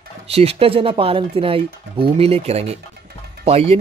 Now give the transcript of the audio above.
ശിഷ്ടജന പാലനത്തിനായി ഭൂമിയിലേക്കിറങ്ങി.